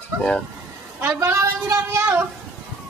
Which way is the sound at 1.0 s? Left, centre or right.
Right.